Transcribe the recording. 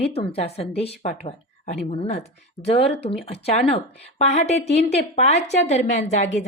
तुमचा संदेश पाठवाल. आणि म्हणूनच जर तुम्ही अचानक पहाटे 3 ते 5च्या दरम्यान जागे.